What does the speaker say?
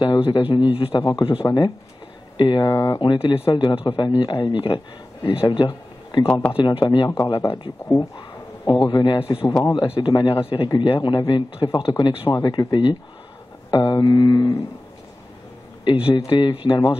Aux États-Unis juste avant que je sois né. Et on était les seuls de notre famille à émigrer. Et ça veut dire qu'une grande partie de notre famille est encore là-bas. Du coup, on revenait assez souvent, de manière assez régulière. On avait une très forte connexion avec le pays. Et j'ai été finalement,